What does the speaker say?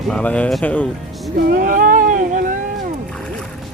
มาแล้ว มาแล้ว